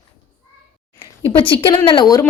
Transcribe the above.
இப்போ சிக்கன் வந்து நல்லா ஒரு